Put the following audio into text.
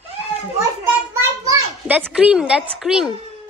What's that white white? That's cream, that's cream.